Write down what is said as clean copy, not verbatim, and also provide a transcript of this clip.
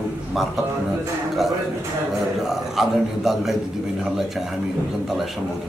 मार्फत आदरणीय दाजुभाइ दिदीबहिनीहरूलाई चाहिँ हामी जनतालाई सम्बोधन।